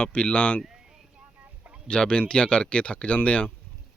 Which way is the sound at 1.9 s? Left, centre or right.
Left.